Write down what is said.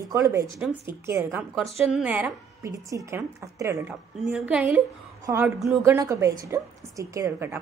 Fevicol ഉപയോഗിച്ചിട്ടും stick ചെയ്തെടുക്കാം. കുറച്ചൊന്ന് നേരം പിടിച്ചിരിക്കണം, അത്രയേ ഉള്ളൂ കേട്ടോ. നിങ്ങൾക്ക് വേണമെങ്കിൽ ഹോട്ട് ഗ്ലൂ ഗണ്ണൊക്കെ ഉപയോഗിച്ചിട്ട് സ്റ്റിക്ക് ചെയ്തെടുക്കാം കേട്ടോ.